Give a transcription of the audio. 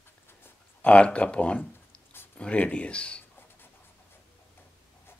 Arc upon radius.